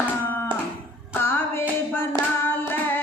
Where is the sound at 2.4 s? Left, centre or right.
Left.